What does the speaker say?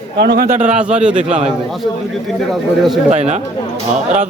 কারণ ওখানে তো একটা রাজবাড়িও দেখলাম একদিন। আছে, দুটি তিনটে রাজবাড়ি আছে। তাই না? রাজ।